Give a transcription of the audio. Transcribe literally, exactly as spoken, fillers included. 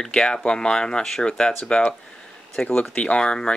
Gap on mine. I'm not sure what that's about. Take a look at the arm right.